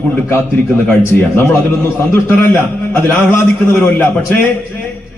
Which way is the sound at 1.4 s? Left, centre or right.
Left.